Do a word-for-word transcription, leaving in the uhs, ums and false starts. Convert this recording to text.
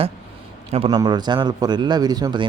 அப்புறம் நம்மளோட சேனலில் போகிற எல்லா வீடியோஸுமே பார்த்தீங்கன்னா.